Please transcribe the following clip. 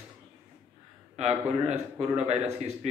Corona virus is.